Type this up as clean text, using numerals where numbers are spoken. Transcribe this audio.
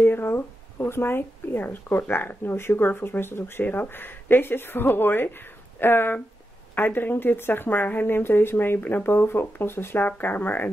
Zero, volgens mij. Ja, dat is kort. Nou, no sugar, volgens mij is dat ook zero. Deze is voor Roy. Hij drinkt dit, zeg maar. Hij neemt deze mee naar boven op onze slaapkamer. En